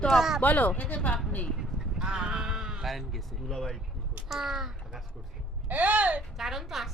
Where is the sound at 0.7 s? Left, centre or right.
Left.